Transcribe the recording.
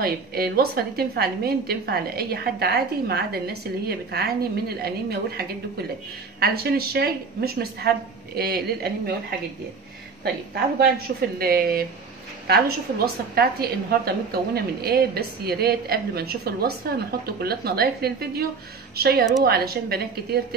طيب الوصفة دي تنفع لمين؟ تنفع لأي حد عادي ما عدا الناس اللي هي بتعاني من الانيميا والحاجات دي كلها، علشان الشاي مش مستحب للانيميا والحاجات دي. طيب تعالوا بقى نشوف الوصفة بتاعتي النهارده متكونه من إيه. بس يا ريت قبل ما نشوف الوصفة نحط كلاتنا like للفيديو، شيروه علشان بنات كتير.